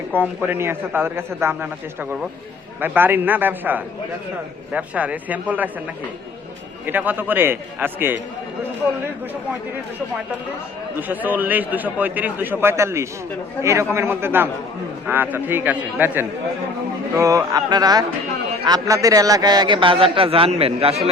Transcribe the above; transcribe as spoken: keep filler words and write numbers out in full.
কম করে নিয়ে আসছে, তাদের কাছে দাম জানার চেষ্টা করব। ভাই, বাড়ির না ব্যবসা? ব্যবসার। এই স্যাম্পল রাখছেন নাকি? এটা কত করে আজকে? দুশো চল্লিশ, দুশো পঁয়ত্রিশ, দুশো পঁয়তাল্লিশ। দুশো চল্লিশ, দুশো পঁয়ত্রিশ, দুশো পঁয়তাল্লিশ, এইরকমের মধ্যে দাম। আচ্ছা ঠিক আছে, বেচেন। তো আপনারা আপনাদের এলাকায় আগে বাজারটা জানবেন যে আসলে।